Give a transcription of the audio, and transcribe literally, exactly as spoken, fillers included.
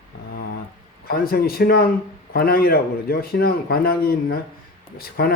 아, 관성이 신왕, 관왕이라고 그러죠. 신왕, 관왕이 있나, 관왕.